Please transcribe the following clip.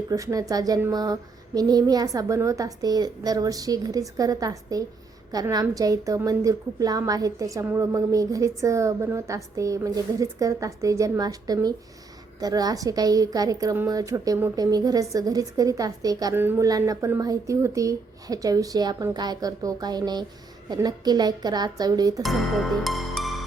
कृष्णाचा जन्म मी नेहमी असा बनवत असते, दरवर्षी घरीच करत असते, कारण आमच्या इथं मंदिर खूप लांब आहे, त्याच्यामुळं मग मी घरीच बनवत असते, म्हणजे घरीच करत असते जन्माष्टमी. तर असे काही कार्यक्रम छोटे मोठे मी घरीच करीत असते, कारण मुलांना पण माहिती होती ह्याच्याविषयी आपण काय करतो काय नाही. तर नक्की लाईक करा. आजचा व्हिडिओ इथं संपवते.